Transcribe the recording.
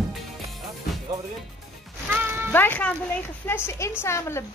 Gaan we erin? Wij gaan de lege flessen inzamelen.